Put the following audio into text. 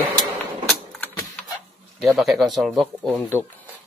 Dia pakai konsol box untuk.